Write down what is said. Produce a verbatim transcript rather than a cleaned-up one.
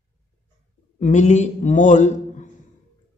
Millimole.